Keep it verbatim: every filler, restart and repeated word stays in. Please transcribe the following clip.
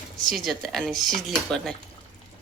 शिजत आहे आणि शिजली पण आहे.